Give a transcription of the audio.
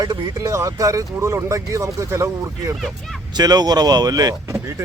വീട്ടിൽ ആൾക്കാർ കൂടുതലുണ്ടെങ്കിൽ നമുക്ക് ചിലവ് കുറുക്കിയെടുക്കാം. ചിലവ് കുറവാവും അല്ലേ? വീട്ടിൽ.